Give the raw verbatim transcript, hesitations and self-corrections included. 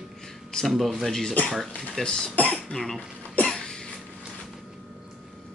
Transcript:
Something about veggies apart like this. I don't know.